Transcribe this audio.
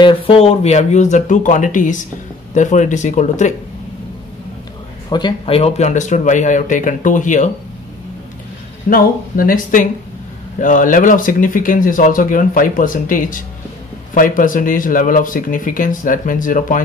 Therefore we have used the two quantities, therefore it is equal to 3. Okay, I hope you understood why I have taken 2 here. Now the next thing, level of significance is also given 5%. 5% level of significance, that means 0.